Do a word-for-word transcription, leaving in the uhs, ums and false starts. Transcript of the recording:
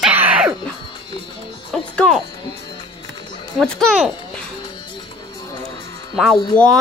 Let's go. Let's go. My one.